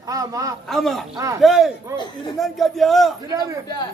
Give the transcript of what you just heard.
ஆமா ஆமா. டேய், இது என்னன்னு கேட்டியா?